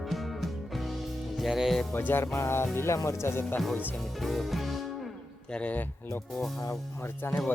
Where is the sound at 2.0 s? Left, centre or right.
Left.